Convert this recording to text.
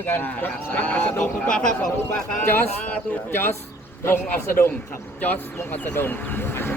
กัน ขอบคุณมากครับขอบคุณมากครับ จอสจอสวงอัสดงจอสวงอัสดง.